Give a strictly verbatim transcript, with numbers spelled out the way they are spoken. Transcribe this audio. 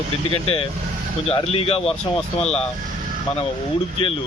ఇప్పుడు ఎందుకంటే కొంచెం అర్లీగా వర్షం వస్తాం వల్ల మన ఊడుపు చేలు.